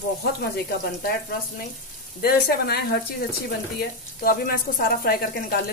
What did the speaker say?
बहुत मज़े का बनता है, ट्रस्ट नहीं, दिल से बनाए हर चीज़ अच्छी बनती है। तो अभी मैं इसको सारा फ्राई करके निकाल लेती।